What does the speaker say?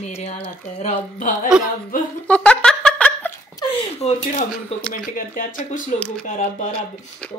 मेरे हाल आता है रब्बा रब। और फिर हम उनको कमेंट करते हैं, अच्छा कुछ लोगों का रब्बा रब। तो।